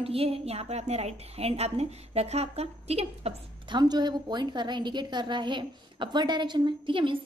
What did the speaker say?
ये है, यहाँ पर आपने राइट हैंड आपने रखा आपका, ठीक है। अब थंब जो है वो पॉइंट कर रहा है, इंडिकेट कर रहा है अपवर्ड डायरेक्शन में, ठीक है। मीन्स।